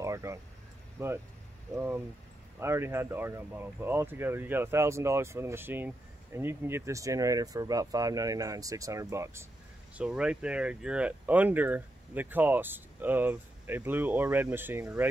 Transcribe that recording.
Argon. But I already had the argon bottle. But altogether, you got $1,000 for the machine, and you can get this generator for about $599, 600 bucks. So right there, you're at under the cost of a blue or red machine right.